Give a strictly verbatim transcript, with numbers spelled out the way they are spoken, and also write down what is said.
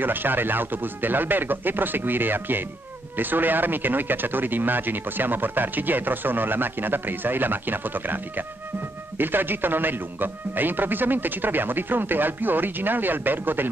Lasciare l'autobus dell'albergo e proseguire a piedi. Le sole armi che noi cacciatori di immagini possiamo portarci dietro sono la macchina da presa e la macchina fotografica. Il tragitto non è lungo e improvvisamente ci troviamo di fronte al più originale albergo del